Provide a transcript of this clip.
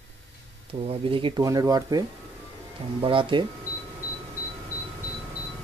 तो अभी देखिए 200 वाट पे, तो हम बढ़ाते।